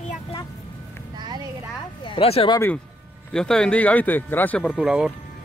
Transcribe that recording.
Dale, gracias. Gracias, papi. Dios te bendiga, ¿viste? Gracias por tu labor.